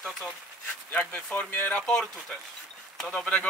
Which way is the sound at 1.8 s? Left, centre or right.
Centre.